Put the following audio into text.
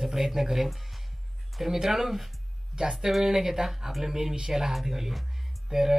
प्रयत्न करेन. तर मित्रांनो, जास्त वेळ न घेता आपल्या मेन विषयाला हात घालूया. तर.